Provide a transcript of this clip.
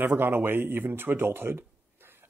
Never gone away even into adulthood.